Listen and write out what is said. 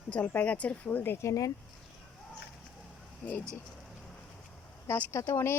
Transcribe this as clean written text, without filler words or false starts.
জলপাই গাছের ফুল দেখে নেন। এই যে গাছটাতে অনেক।